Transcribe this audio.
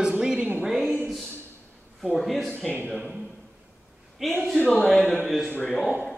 Was leading raids for his kingdom into the land of Israel.